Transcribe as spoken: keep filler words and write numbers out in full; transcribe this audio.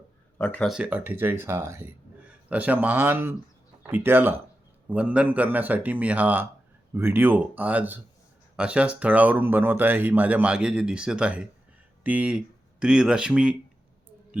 अठराशे अठ्ठेचाळीस हा आहे. अशा महान पित्याला वंदन करण्यासाठी मी हा व्हिडिओ आज अशा स्थळावरून बनवत आहे. ही माझ्या मागे जी दिसत आहे ती त्रिरश्मी.